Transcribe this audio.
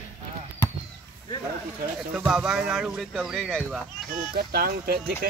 एक तो बाबा है नाड़ू उड़े कौरे ही नहीं बा। ओकर टांग उठे देखे।